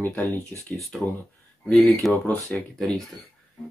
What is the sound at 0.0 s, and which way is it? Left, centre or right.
Speech, left.